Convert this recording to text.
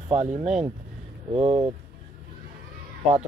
Faliment,